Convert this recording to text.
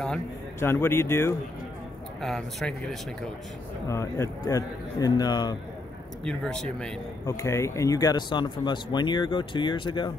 John. John, what do you do? I'm a strength and conditioning coach. In University of Maine. Okay, and you got a sauna from us 1 year ago, 2 years ago?